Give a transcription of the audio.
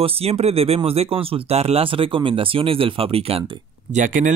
Siempre debemos de consultar las recomendaciones del fabricante, ya que en el